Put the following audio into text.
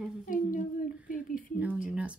I know, little baby feet. No, you're not.